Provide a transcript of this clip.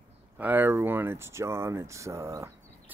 Hi everyone, it's John. It's